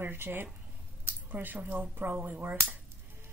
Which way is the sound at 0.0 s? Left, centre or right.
Right.